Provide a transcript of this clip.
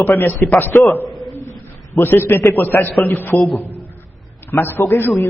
Para mim assim: pastor, vocês pentecostais falam de fogo, mas fogo é juízo.